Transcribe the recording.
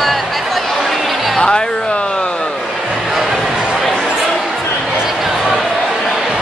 Ira.